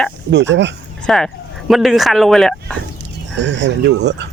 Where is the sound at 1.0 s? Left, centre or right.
Centre.